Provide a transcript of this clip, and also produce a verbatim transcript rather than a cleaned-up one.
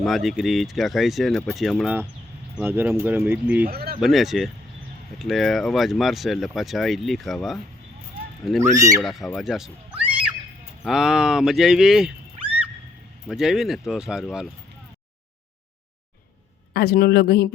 મા દીકરી હિંચકા ખાય છે ને પછી હમણાં ગરમ ગરમ ઈડલી બને છે એટલે અવાજ મારશે, એટલે પાછા ઈડલી ખાવા અને મેંદુ વડા ખાવા જાશું. હા, મજા આવી? મજા આવી ને? તો સારું, હાલો. આજનો વ્લોગ અહીં.